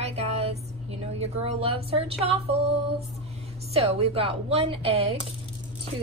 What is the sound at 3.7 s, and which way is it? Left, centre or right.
Speech, right.